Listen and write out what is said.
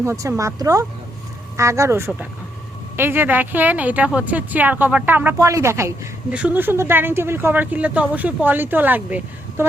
হচ্ছে মাত্র 1100 টাকা। এই যে দেখেন, এটা হচ্ছে চেয়ার কভারটা, আমরা পলি দেখাই। সুন্দর সুন্দর dining table cover কিনলে তো অবশ্যই পলি তো লাগবে। তো।